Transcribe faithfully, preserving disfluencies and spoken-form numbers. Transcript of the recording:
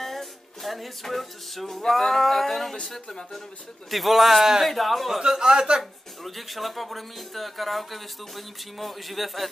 And his will to survive. Já to jenom, já to jenom vysvětlím, já to jenom vysvětlím. Ty vole! Zpívej dál, vole. No to, ale tak Luděk Šalepa bude mít eh, karaoke vystoupení přímo živě v.